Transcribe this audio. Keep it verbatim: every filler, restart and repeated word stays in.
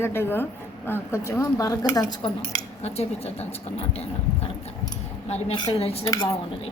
ఉల్లిగడ్డ కొంచెం బరగ్గా దంచుకుందాం, కచ్చపిచ్చ దంచుకుందాం అంటే కరెక్ట్గా. మరి మెత్తగా దంచితే బాగుండదు.